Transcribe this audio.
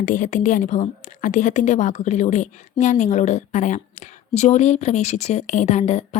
അദ്ദേഹത്തിന്റെ അനുഭവം അദ്ദേഹത്തിന്റെ വാക്കുകളിലൂടെ ഞാൻ നിങ്ങളോട് പറയാം. ജോലിയിൽ പ്രവേശിച്ച് ഏതാണ്ട്